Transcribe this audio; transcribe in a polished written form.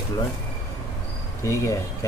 लो, ठीक है।